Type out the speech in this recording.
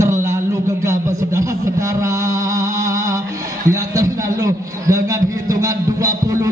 Terlalu gegabah saudara-saudara. Ya, terlalu dengan hitungan 20.